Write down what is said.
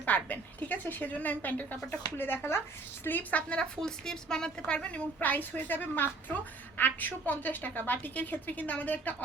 পারবেন, ঠিক আছে? সেজন্য আমি প্যান্টের কাপড়টা খুলে দেখালাম। স্লিভস আপনারা ফুল স্লিভস বানাতে পারবেন এবং প্রাইস হয়ে যাবে মাত্র 850 টাকা। বাটিকের ক্ষেত্রে কিন্তু আমাদের একটা